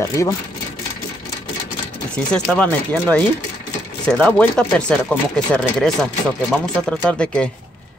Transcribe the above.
Arriba. Y sí se estaba metiendo ahí. Se da vuelta, pero como que se regresa. So que vamos a tratar de que.